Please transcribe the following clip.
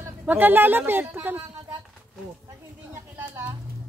Huwag kang lalapit. Pag hindi niya kilala.